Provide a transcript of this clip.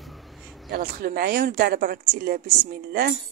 يلا دخلوا معايا ونبدا على بركة الله. بسم الله.